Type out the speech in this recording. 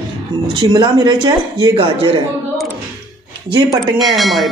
शिमला मिर्च है, ये गाजर है, ये पटंगा है हमारे।